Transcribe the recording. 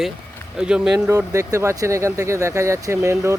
ওই যে main road দেখতে পাচ্ছেন, এখান থেকে দেখা যাচ্ছে মেন রোড।